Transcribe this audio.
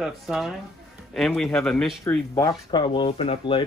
Sign, and we have a mystery box car we'll open up later.